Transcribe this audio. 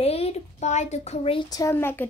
Made by the creator Mega.